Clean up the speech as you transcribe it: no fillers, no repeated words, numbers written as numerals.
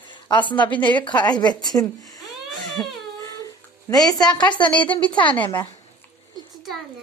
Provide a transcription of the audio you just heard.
Aslında bir nevi kaybettin. Neyse, sen kaç tane yedin? Bir tane mi? İki tane.